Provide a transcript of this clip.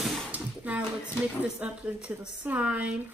Now let's mix this up into the slime.